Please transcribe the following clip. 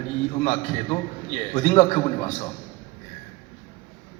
이 음악회도 예. 어딘가 그분이 와서.